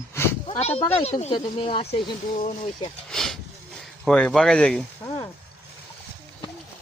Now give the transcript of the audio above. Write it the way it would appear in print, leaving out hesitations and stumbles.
आता बघा की तुमच्या तुम्ही असे हिंडून वैश्या. होय, बघायचं की. हा.